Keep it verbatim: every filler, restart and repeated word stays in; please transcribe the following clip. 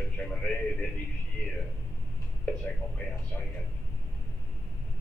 J'aimerais vérifier euh, sa compréhension également.